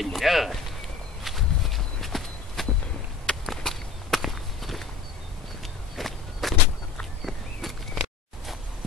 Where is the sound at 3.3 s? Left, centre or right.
Left.